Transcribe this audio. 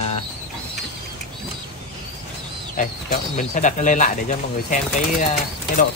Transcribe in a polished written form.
Đây, mình sẽ đặt nó lên lại để cho mọi người xem cái độ.